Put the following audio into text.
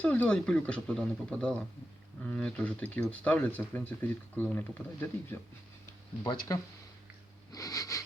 І пилюка, щоб туди не попадала. Вони теж такі от ставляться, в принципі, рідко коли вони попадають. Де ти їх взяв? Батька.